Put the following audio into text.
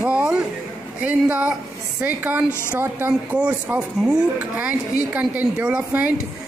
All in the second short-term course of MOOC and eContent development.